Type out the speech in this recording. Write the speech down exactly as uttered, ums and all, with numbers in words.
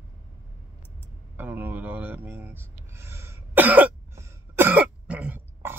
I don't know what all that means.